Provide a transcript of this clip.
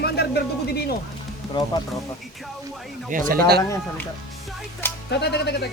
Commander Verdugo Divino. Tropa, tropa. Ayan, salita. Lang yan, salita. Teka, teka, teka, teka.